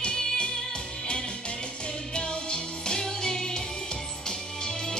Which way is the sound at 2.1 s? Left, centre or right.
Left.